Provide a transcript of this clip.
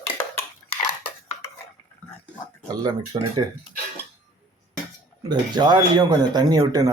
நல்லா மிக்ஸ் பண்ணிவிட்டு இந்த ஜார்லேயும் கொஞ்சம் தண்ணியை விட்டு.